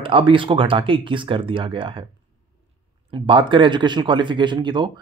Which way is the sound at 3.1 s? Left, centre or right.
Right.